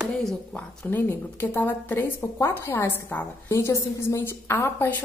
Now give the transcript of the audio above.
3 ou 4, nem lembro, porque tava 3 por R$ 4 que tava. Gente, eu simplesmente apaixonei.